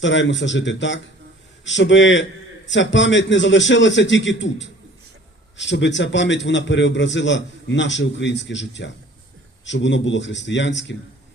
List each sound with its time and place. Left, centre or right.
0.0 s a man's voice: left